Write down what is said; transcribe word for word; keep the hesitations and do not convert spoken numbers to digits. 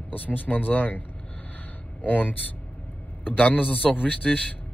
Das muss man sagen. Und dann ist es auch wichtig,